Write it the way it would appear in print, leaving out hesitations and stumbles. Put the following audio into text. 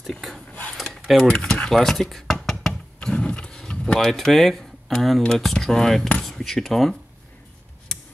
Everything plastic. Lightwave, and let's try to switch it on.